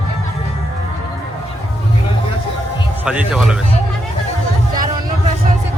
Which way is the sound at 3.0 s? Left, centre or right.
Centre.